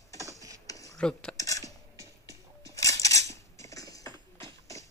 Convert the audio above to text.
الربطة.